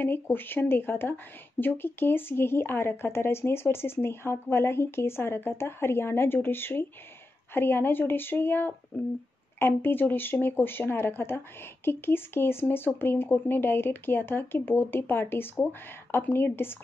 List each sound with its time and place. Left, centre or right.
0.0 s speech: left